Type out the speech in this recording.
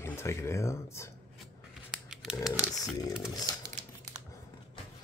You can take it out and let's see these.